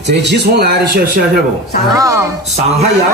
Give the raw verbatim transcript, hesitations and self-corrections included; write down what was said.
这鸡从哪里晓晓晓得不？上上海鸭。